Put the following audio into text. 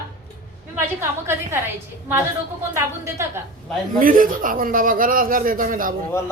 मी माझी कामं कधी करायची? माझं डोकं कोण दाबून देतं का? मी देतो दाबून बाबा, गरज असल्यावर देतो मी दाबून.